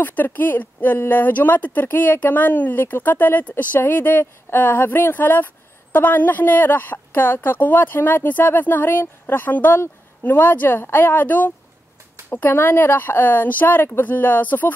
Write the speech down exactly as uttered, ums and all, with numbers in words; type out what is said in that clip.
تركي الهجومات التركية كمان اللي قتلت الشهيدة هفرين خلف. طبعا نحن راح كقوات حماية نساء بيت نهرين راح نضل نواجه أي عدو، وكمان راح نشارك بالصفوف.